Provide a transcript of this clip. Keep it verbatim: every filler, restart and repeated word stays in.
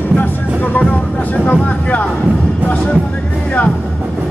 Trayendo color, trayendo magia, trayendo alegría.